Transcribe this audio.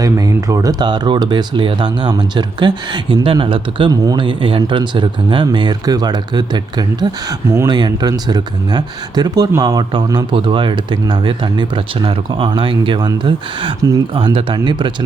Main road தார் road பேஸ்லேயே தாங்க அமைஞ்சிருக்கு. இந்த நிலத்துக்கு 3 என்ட்ரன்ஸ் இருக்குங்க. மேற்கு, வடக்கு, தெற்குன்ட்டு 3 என்ட்ரன்ஸ் இருக்குங்க. திருப்பூர் மாவட்டம்னு பொதுவாக எடுத்திங்கனாவே தண்ணி பிரச்சனை இருக்கும். ஆனால் இங்கே வந்து அந்த தண்ணி பிரச்சனை.